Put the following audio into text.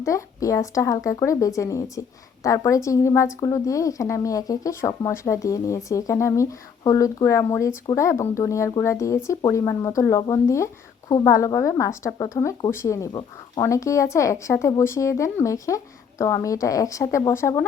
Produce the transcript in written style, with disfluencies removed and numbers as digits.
পেঁয়াজটা হালকা করে বেজে নিয়েছি। তারপরে চিংড়ি মাছগুলো দিয়ে এখানে আমি একে একে সব মশলা দিয়ে নিয়েছি। এখানে আমি হলুদ গুঁড়া, মরিচ গুঁড়া এবং ধনিয়ার গুঁড়া দিয়েছি। পরিমাণ মতো লবণ দিয়ে খুব ভালোভাবে মাছটা প্রথমে কষিয়ে নিব। অনেকেই আছে একসাথে বসিয়ে দেন মেখে, তো আমি এটা একসাথে বসাবো না।